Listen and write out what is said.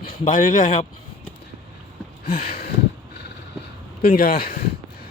ไปเรื่อยๆครับ เพิ่งจะ